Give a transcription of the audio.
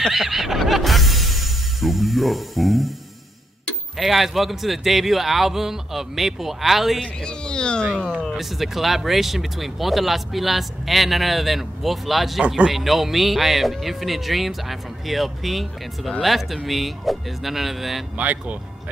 Fill me up, boo. Hey guys, welcome to the debut album of Maple Alley. Damn. This is a collaboration between Ponte Las Pilas and none other than Wolf Logic. You may know me. I am Infinite Dreams. I'm from PLP. And to the left of me is none other than Michael.